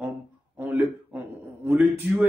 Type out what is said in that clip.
On le tuait.